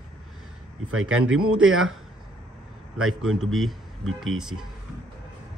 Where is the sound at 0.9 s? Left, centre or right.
Right.